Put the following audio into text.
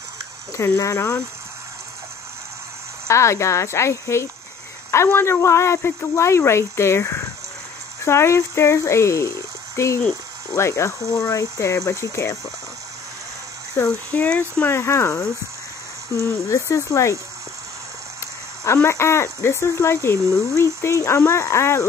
Turn that on. Ah, gosh, I wonder why I put the light right there. Sorry if there's a thing, like a hole right there, but you can't fall. So here's my house. This is like, I'm gonna add, this is like a movie thing. I'm gonna add